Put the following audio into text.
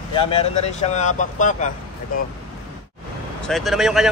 Kaya meron na rin siyang pakpak. Ito. So ito naman yung kanyang